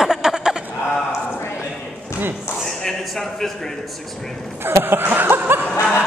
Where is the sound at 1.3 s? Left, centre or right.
Left.